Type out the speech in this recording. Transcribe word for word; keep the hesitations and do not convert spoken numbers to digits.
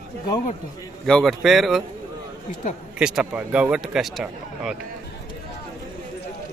గౌగట్టు. గౌగట్టు. పేరు? ఇష్ట. కిష్టప్ప. గౌగట్టు కష్ట. ఓకే.